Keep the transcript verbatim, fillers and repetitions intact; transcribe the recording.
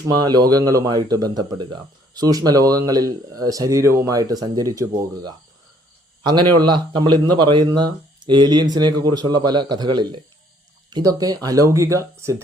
ലോകങ്ങളുമായിട്ട് ബന്ധപ്പെടുക, സൂക്ഷ്മ ലോകങ്ങളിൽ ശരീരവുമായിട്ട് സഞ്ചരിച്ചു പോകുക, അങ്ങനെയുള്ള നമ്മൾ ഇന്ന് പറയുന്ന ഏലിയൻസിനെയൊക്കെ കുറിച്ചുള്ള പല കഥകളില്ലേ, ഇതൊക്കെ അലൗകിക സിദ്ധി.